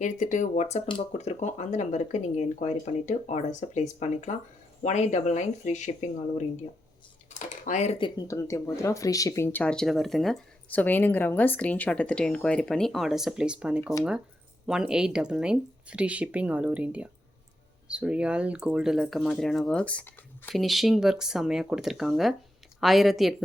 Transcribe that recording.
எடுத்துகிட்டு WhatsApp number கொடுத்துருக்கோம். அந்த நம்பருக்கு நீங்கள் என்கொயரி பண்ணிவிட்டு ஆர்டர்ஸை ப்ளேஸ் பண்ணிக்கலாம். 1899, free shipping all over India. 1899 ரூபா ஃப்ரீ ஷிப்பிங் சார்ஜில் வருதுங்க. ஸோ வேணுங்கிறவங்க ஸ்க்ரீன்ஷாட் எடுத்துகிட்டு என்கொயரி பண்ணி ஆர்டர்ஸை ப்ளேஸ் பண்ணிக்கோங்க. 1899, free shipping all over India. So real கோல்டில் இருக்க மாதிரியான works, finishing works செம்மையாக கொடுத்துருக்காங்க. ஆயிரத்தி எட்நூ.